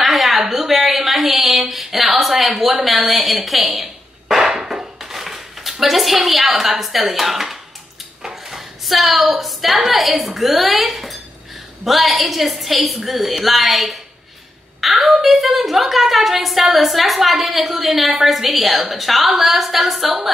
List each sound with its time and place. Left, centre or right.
0.0 s a sound: centre
0.5 s speech: centre
3.4 s a sound: centre
4.5 s dishes: centre
6.8 s a woman's voice: centre
8.2 s dishes: right
8.5 s a woman's voice: centre